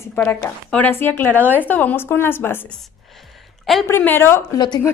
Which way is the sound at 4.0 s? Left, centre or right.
Left.